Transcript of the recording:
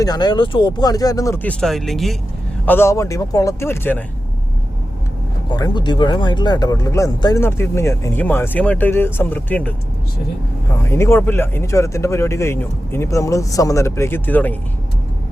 ഞാൻ അയാൾ സ്റ്റോപ്പ് കാണിച്ച് എന്നെ നിർത്തി ഇഷ്ടമായില്ലെങ്കിൽ അത് ആ വണ്ടിയുമ്പോൾ കൊളത്തി വലിച്ചേനെ. കുറേ ബുദ്ധിപരമായിട്ടുള്ള ഇടപെടലുകൾ എന്തായാലും നടത്തിയിട്ടുണ്ട് ഞാൻ. എനിക്ക് മാനസികമായിട്ടൊരു സംതൃപ്തിയുണ്ട്. ശരി. ആ, ഇനി കുഴപ്പമില്ല. ഇനി ചുരത്തിന്റെ പരിപാടി കഴിഞ്ഞു. ഇനിയിപ്പോൾ നമ്മൾ സമനിരപ്പിലേക്ക് എത്തി തുടങ്ങി.